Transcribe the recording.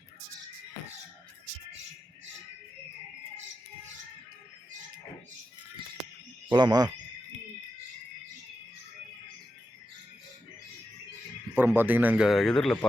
போகலாமா? அப்புறம் பார்த்தீங்கன்னா இங்கே எதிரில்.